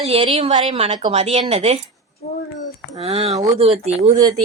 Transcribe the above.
எரியும் வரை மணக்கும், அது என்னது? ஊதுவத்தி. ஊதுவத்தி.